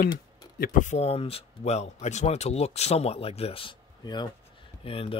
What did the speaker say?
It performs well. I just want it to look somewhat like this, you know. And